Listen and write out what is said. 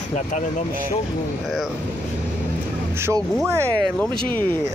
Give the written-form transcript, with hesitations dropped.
Já tá no nome Shogun. É. Shogun é nome de.